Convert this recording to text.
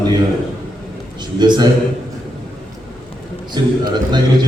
माननीय शिंदे साहेब, रत्नागिरी.